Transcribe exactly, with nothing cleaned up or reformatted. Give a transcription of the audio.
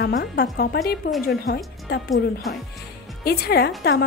তামা বা কপারের প্রয়োজন হয় তা পূরণ হয়। এছাড়া তামা।